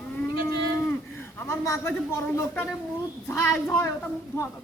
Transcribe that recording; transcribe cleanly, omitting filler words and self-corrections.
ঠিক আছে। আমার মা কয়েছে বড় লোকটারে মুখ ঝাই ঝাই, ওটা মুখ ধোয়া।